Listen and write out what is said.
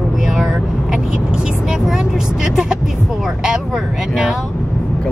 We are. And he's never understood that before, ever. And now.